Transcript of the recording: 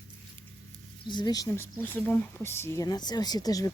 Звичним способом посіяна. Це ось я теж.